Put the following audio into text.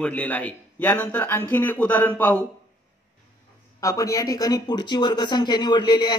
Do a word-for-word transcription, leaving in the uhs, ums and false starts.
निवडलेला आहे. यानंतर आणखीन एक उदाहरण पाहू. आपण या ठिकाणी पुढची वर्गसंख्या निवडलेली आहे.